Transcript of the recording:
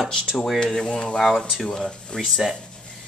To where they won't allow it to reset.